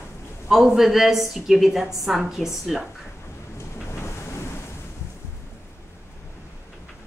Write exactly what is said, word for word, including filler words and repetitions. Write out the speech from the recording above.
over this to give it that sun-kissed look.